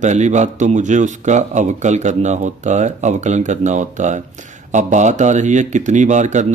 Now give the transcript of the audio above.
पहली बात तो मुझे उसका अवकल करना होता है, अवकलन करना होता है। अब बात आ रही है कितनी बार करना।